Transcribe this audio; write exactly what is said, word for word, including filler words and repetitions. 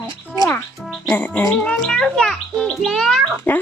เชื่อ เออเออ น้องจะอีกแล้ว น้อง